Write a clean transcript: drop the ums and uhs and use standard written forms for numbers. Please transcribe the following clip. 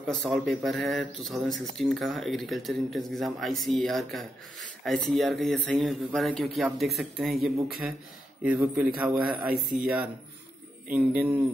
आपका solve paper है 2016 का, agriculture entrance exam ICAR का है। ICAR का ये सही में पेपर है क्योंकि आप देख सकते हैं ये बुक है, इस बुक पे लिखा हुआ है ICAR Indian.